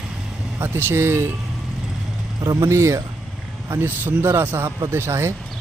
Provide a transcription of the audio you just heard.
अतिशय रमणीय आणि सुंदर असा हा प्रदेश आहे.